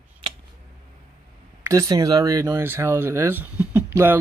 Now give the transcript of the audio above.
This thing is already annoying as hell as it is. Let